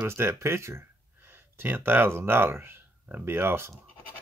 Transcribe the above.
What's that picture? $10,000. That'd be awesome.